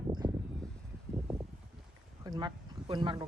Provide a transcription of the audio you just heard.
เพิ่นมักดอก